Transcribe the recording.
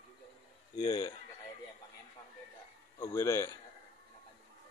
Iya ya. Nggak kayak di empang-empang, beda. Oh, beda ya.